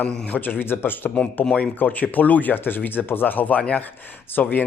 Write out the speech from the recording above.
Chociaż widzę po moim kocie, po ludziach też widzę po zachowaniach, co więcej.